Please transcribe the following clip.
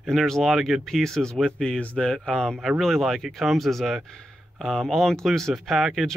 And there's a lot of good pieces with these that I really like. It comes as a all-inclusive package.